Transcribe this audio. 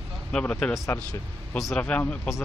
Dobra, tyle starczy. Pozdrawiamy.